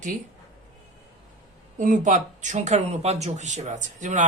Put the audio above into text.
একটি অনুপাত, সংখ্যার অনুপাত যোগ হিসেবে আছে। যেমন।